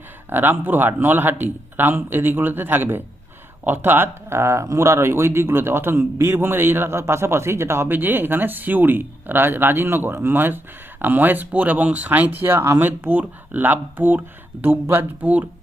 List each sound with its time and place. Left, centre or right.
0.3 s a man's voice: right
7.0 s speech: right
7.9 s a man's voice: right